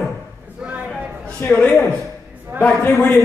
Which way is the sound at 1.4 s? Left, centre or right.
Left.